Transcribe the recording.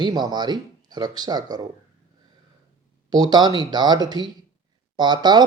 મારી રક્ષા કરો. પોતાની દાઢથી પાતાળ.